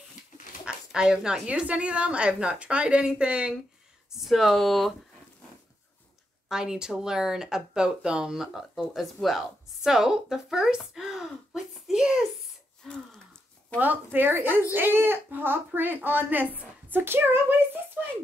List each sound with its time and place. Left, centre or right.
0.7 s speech: centre
4.2 s speech: centre
6.5 s speech: centre
13.7 s speech: right